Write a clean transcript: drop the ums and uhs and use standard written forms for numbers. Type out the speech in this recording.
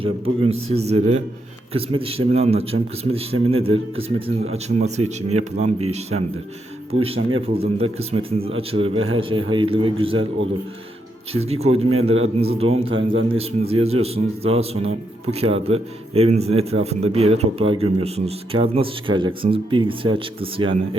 Bugün sizlere kısmet işlemini anlatacağım. Kısmet işlemi nedir? Kısmetiniz açılması için yapılan bir işlemdir. Bu işlem yapıldığında kısmetiniz açılır ve her şey hayırlı ve güzel olur. Çizgi koyduğum yerlere adınızı, doğum tarihinizi, anne isminizi yazıyorsunuz. Daha sonra bu kağıdı evinizin etrafında bir yere toprağa gömüyorsunuz. Kağıdı nasıl çıkaracaksınız? Bilgisayar çıktısı yani.